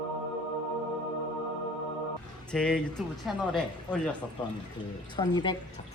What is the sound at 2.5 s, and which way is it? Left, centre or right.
Speech, centre.